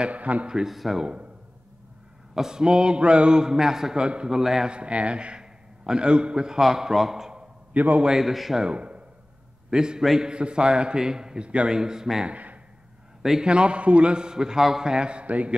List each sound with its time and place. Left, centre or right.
0.0 s speech: right
0.7 s speech: centre
2.3 s a man's voice: centre
4.6 s a man's voice: right
6.6 s a man's voice: centre
7.7 s a man's voice: right
8.2 s a man's voice: centre
8.5 s a man's voice: right
9.7 s a man's voice: centre
10.3 s a man's voice: right
11.7 s a man's voice: centre
12.3 s speech: right
13.2 s a man's voice: centre
13.5 s a man's voice: right